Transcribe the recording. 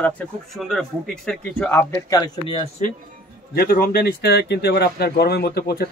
আজকে খুব সুন্দর বুটিক্সের কিছু আপডেট কালেকশন নিয়ে আসছি। যেহেতু রমজান ইফতার কিন্তু এবার আপনার গরমের মধ্যে পড়ছে,